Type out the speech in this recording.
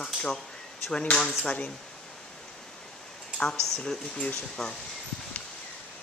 Backdrop to anyone's wedding. Absolutely beautiful.